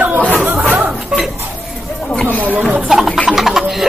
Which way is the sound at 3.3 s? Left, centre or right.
Centre.